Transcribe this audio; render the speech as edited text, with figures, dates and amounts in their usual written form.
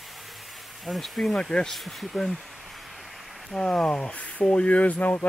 And it's been like this for flipping, 4 years now.